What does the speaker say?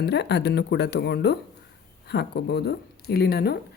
ಅಂದರೆ ಅದನ್ನು ಕೂಡ ತೊಗೊಂಡು ಹಾಕ್ಕೋಬೋದು. ಇಲ್ಲಿ ನಾನು.